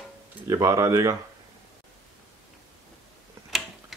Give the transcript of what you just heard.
ये बाहर आ जाएगा।